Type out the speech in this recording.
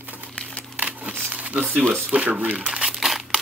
Let's do a switcheroo.